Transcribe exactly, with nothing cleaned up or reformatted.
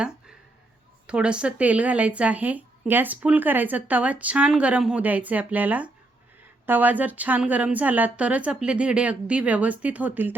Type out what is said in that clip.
थोडंसं तेल घालायचं आहे. गॅस फुल करायचा, तवा छान गरम होऊ द्यायचा आहे आपल्याला. तवा जर छान गरम झाला तरच आपले धिरडे अगदी व्यवस्थित होतील.